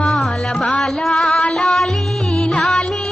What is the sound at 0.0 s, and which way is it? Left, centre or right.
Music, centre.